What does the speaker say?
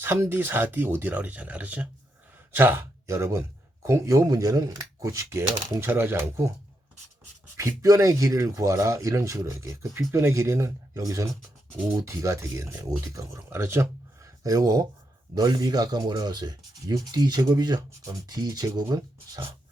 3D, 4D, 5D라고 그랬잖아요. 알았죠? 자, 여러분, 요 문제는 고칠게요. 공차로 하지 않고 빗변의 길이를 구하라 이런 식으로 이렇게. 그 빗변의 길이는 여기서는 5D가 되겠네요. 5D 값으로. 알았죠? 그러니까 요거 넓이가 아까 뭐라고 했어요? 6D 제곱이죠. 그럼 D 제곱은 4.